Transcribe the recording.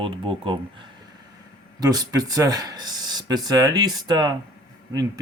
Ноутбуком до спеціаліста. Він